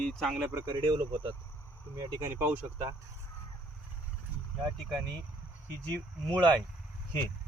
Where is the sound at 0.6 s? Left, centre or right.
Right.